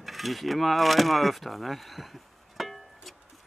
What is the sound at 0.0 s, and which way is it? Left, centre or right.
Speech, centre.